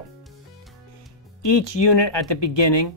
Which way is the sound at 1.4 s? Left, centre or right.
Left.